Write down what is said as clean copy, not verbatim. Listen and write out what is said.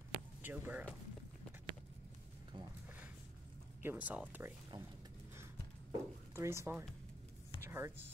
Joe Burrow. Come on. Give him a solid 3. Oh my God. 3's fine. Hurts.